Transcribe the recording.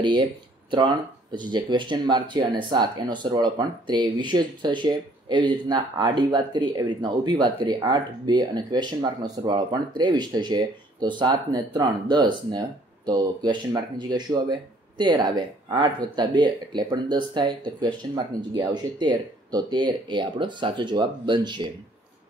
કરીએ 3, પછી જે ક્વેશ્ચન માર્ક છે અને 7, એનો સરવાળો પણ 23 જ થશે. એવી રીતના આડી વાત કરીએ, એવી રીતના ઊભી વાત કરીએ, 8, 2 અને ક્વેશ્ચન માર્કનો સરવાળો પણ 23 થશે. તો 7 ને 3 10 ને તો ક્વેશ્ચન માર્કની જગ્યાએ શું આવે? 13 આવે. 8 વત્તા 2 એટલે પણ 10 થાય, તો ક્વેશ્ચન માર્કની જગ્યાએ આવશે 13. તો 13 એ આપણો સાચો જવાબ બનશે.